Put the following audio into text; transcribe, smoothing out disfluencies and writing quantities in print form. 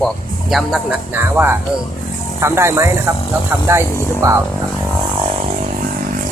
บอกย้ำนักหนาว่า เออ ทำได้ไหมนะครับ แล้วทำได้ดีหรือเปล่านะครับ